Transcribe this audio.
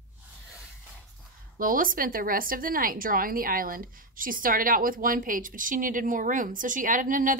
Lola spent the rest of the night drawing the island. She started out with one page, but she needed more room, so she added another.